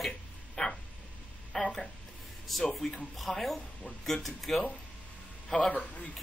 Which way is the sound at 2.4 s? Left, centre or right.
Centre.